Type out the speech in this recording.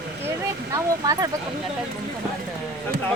ಹೇಳ್ರಿ, ನಾವು ಮಾತಾಡ್ಬೇಕು.